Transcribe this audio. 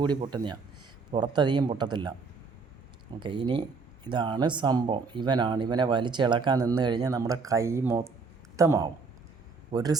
കൂടി പൊട്ടുന്നതാണ്, പുറത്തധികം പൊട്ടത്തില്ല. ഓക്കെ, ഇനി ഇതാണ് സംഭവം. ഇവനെ വലിച്ചിളക്കാൻ നിന്ന് കഴിഞ്ഞാൽ നമ്മുടെ കൈ മൊത്തമാവും. ഒരു.